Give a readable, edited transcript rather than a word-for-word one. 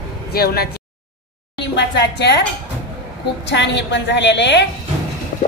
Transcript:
जेवणाची लिंबाचा आचार खूप छान हे पण झालेलं आहे.